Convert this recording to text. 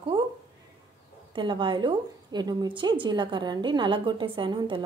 తెల్లవాయలు, ఎండుమిర్చి, జీలకర్ర అండి. నలగొట్టేసాను.